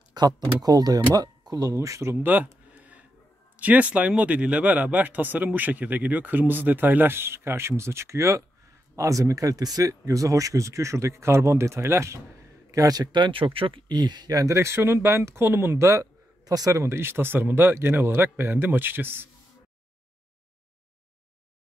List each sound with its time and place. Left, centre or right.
0.6 s speech: right
2.2 s a sound: right
3.5 s speech: right
12.7 s a man's voice: right
14.2 s speech: right
14.5 s speech: right
15.8 s speech: right
16.4 s speech: right
16.8 s a man's voice: right